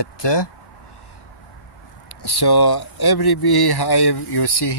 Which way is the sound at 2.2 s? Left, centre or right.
Left.